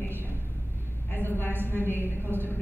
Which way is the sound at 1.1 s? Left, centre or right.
Left.